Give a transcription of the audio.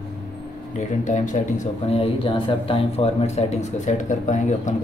Date and time settings open हो जाएगी, जहाँ से आप time format settings को सेट कर पाएंगे। ओपन।